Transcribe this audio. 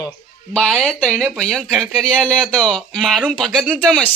બાએ તઈને ભૈયા ઘર કરી આલ્યા તો મારું ભગત નું ચમ.